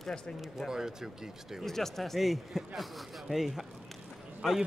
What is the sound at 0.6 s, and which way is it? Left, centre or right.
Speech, centre.